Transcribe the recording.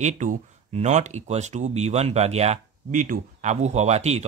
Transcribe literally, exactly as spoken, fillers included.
A two not equals to B one ભાગ્યા બી two આવું હોવાથી. તો.